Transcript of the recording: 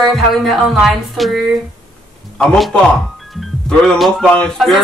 Of how we met online through a mukbang. Through the mukbang experience.